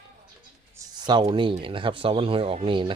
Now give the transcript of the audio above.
เสาร์นี้นะครับเสาร์วันหวยออกนี่นะ